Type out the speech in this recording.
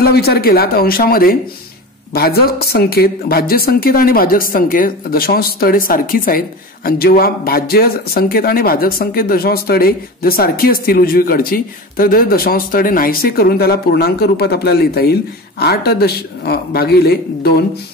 विचार केला तर अंशामध्ये भाजक संख्येत भाज्य संख्येत आणि भाजक संख्येत दशांश स्थळे सारखीच आहेत आणि जेव्हा भाज्य संख्येत आणि भाजक संख्येत दशांश स्थळे जर सारखी असतील उजवीकडची, तर ते दशांश स्थळे नाहीसे करून त्याला पूर्णांक रूपात आपल्याला लिहिता येईल 8 भागिले 2.